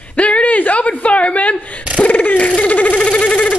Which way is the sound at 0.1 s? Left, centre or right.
Left.